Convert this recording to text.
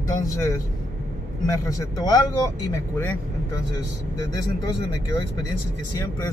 Entonces me recetó algo y me curé. Entonces desde ese entonces me quedó experiencia que siempre es